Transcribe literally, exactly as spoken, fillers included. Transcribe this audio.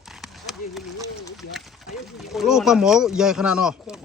โลกปลาหมอใหญ่ขนาดเนาะ